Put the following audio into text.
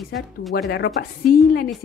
Tu guardarropa sin la necesidad.